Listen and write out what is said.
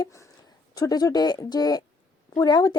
छोटे छोटे जे पुऱ्या होत्या.